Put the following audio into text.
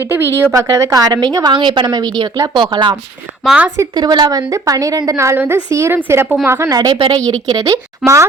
Video பார்க்குறதுக்கு ஆரம்பிங்க. வாங்க இப்போ நம்ம வீடியோக்குள்ளே போகலாம். மாசி திருவிழா வந்து 12 நாள் வந்து சீரும் சிறப்புமாக நடைபெற இருக்கிறது.